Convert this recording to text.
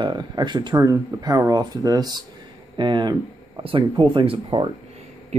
Actually turn the power off to this, and so I can pull things apart.